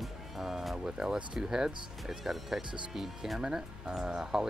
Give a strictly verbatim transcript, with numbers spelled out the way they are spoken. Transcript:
Uh, with L S two heads. It's got a Texas Speed cam in it, uh, Holley.